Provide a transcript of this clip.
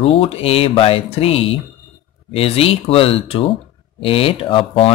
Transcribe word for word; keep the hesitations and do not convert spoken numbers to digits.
Root a by three is equal to eight upon.